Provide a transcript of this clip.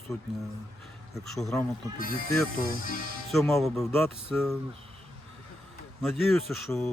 Присутня. Якщо грамотно підійти, то все мало би вдатися. Надіюся, що